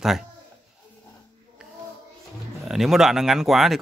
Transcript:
Thầy. Nếu mà đoạn nó ngắn quá thì.